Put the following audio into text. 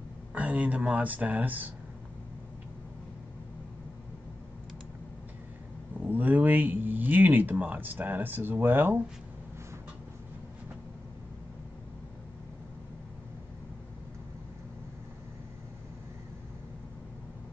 I need the mod status. Louie, you need the mod status as well.